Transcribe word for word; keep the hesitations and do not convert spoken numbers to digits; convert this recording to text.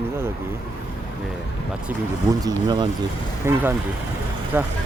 저기. 네, 맛집인지 뭔지 유명한지 행사인지. 자.